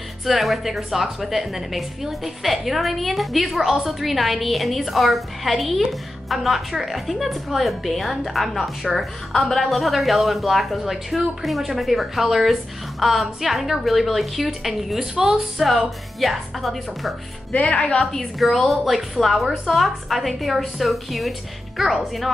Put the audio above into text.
So then I wear thicker socks with it, and then it makes it feel like they fit, you know what I mean? These were also $3.90, and these are Petti. I'm not sure, I think that's probably a band, I'm not sure. But I love how they're yellow and black. Those are like two pretty much of my favorite colors. So yeah, I think they're really, really cute and useful. So yes, I thought these were perf. Then I got these girl like flower socks. I think they are so cute. Girls, you know,